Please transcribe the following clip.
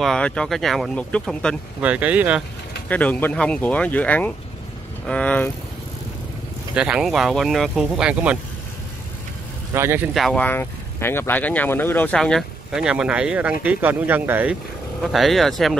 Cho cả nhà mình một chút thông tin về cái đường bên hông của dự án chạy thẳng vào bên khu Phúc An của mình. Rồi Nhân xin chào và hẹn gặp lại cả nhà mình ở video sau nha. Cả nhà mình hãy đăng ký kênh của Nhân để có thể xem.